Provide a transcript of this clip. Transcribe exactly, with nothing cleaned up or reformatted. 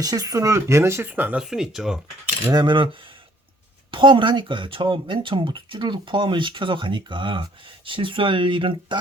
실수를 얘는 실수는 안 할 수는 있죠. 왜냐면은 포함을 하니까요. 처음 맨 처음부터 쭈루룩 포함을 시켜서 가니까 실수할 일은 딱.